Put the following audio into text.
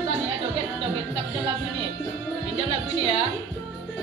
Nih ya, joget, joget. Kita pinjam lagu ini. Pinjam lagu ini ya.